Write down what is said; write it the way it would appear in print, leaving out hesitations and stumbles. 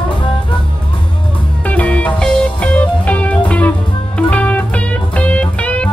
(no speech)